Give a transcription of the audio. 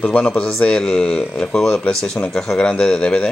Pues bueno, pues es el juego de PlayStation en caja grande de DVD.